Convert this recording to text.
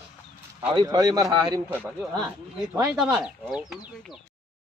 આવી ફળી મારે હાહરીમાં થાય પાછું. હા, એ થોય તમારે. હોવ.